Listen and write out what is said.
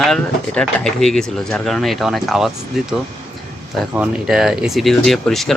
এটা টাইট হয়ে গেছিলো, যার কারণে এটা অনেক আওয়াজ দিত। তো এখন এটা এসিডিল দিয়ে পরিষ্কার।